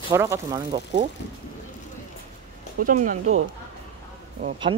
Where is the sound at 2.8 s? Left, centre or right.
Right.